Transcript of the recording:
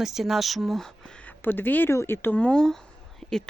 Нашому подвір'ю, і тому.